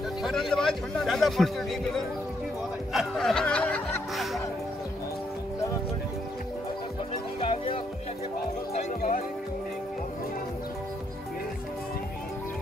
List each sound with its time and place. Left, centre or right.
0.2 s speech: centre
2.9 s music: centre
7.3 s music: left
8.7 s speech: left